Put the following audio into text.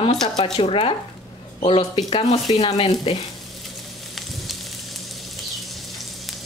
Vamos a apachurrar o los picamos finamente.